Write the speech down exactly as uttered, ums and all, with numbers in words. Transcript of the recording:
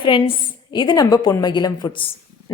Friends, இது நம்ம பொன்மகிழம் foods.